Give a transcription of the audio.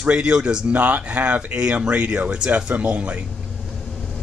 Radio does not have AM radio, it's FM only.